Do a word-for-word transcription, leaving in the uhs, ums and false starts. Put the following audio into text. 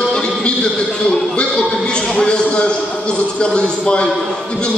Відмітити цю битву, тим більше, що я знаю, що таку зацікавленість мають і.